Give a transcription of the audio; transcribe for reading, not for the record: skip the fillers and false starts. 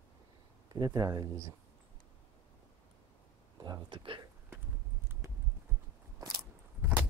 Кыда турар дезиң. Да, бытык.